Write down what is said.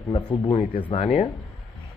На футболните знания.